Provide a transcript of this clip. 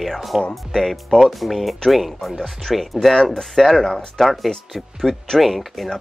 Home, they bought me drink on the street. Then the seller started to put drink in a